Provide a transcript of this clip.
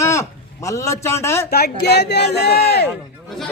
మళ్ళొచ్చా అంటే తగ్గేదేలే.